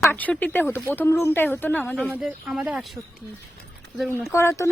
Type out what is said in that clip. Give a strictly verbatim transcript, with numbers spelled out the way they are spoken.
আটষট্টিতে হতো, প্রথম রুমটাই হতো না আমাদের। আমাদের আমাদের আটষট্টি, ওদের করাতো।